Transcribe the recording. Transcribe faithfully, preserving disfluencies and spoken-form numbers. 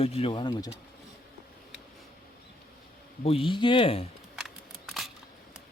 보여주려고 하는 거죠. 뭐 이게.